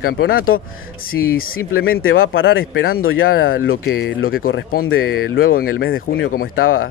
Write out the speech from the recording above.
Campeonato, si simplemente va a parar esperando ya lo que corresponde luego en el mes de junio, como estaba.